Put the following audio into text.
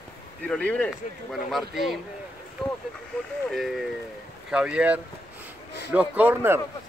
Tiro libre, bueno, Martín, Javier, los corners.